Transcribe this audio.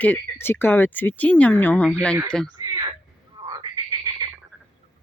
Таке цікаве цвітіння в нього, гляньте.